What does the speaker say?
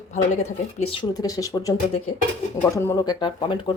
ভালো লেগে থাকে প্লিজ শুরু থেকে শেষ পর্যন্ত দেখে গঠনমূলক একটা কমেন্ট করবেন।